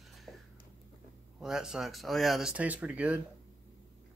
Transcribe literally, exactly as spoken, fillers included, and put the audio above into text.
Well, that sucks. Oh yeah, this tastes pretty good.